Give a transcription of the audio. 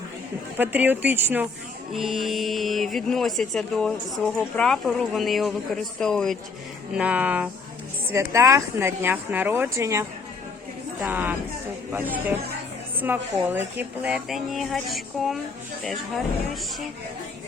Патріотично і відносяться до свого прапору. Вони його використовують на святах, на днях народженнях. Так, тут, бачите, смаколики плетені гачком, теж гарнющі.